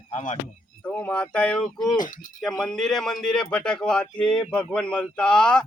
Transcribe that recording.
તો હું માતા એવું કહું કે મંદિરે મંદિરે ભટકવાથી ભગવાન મળતા.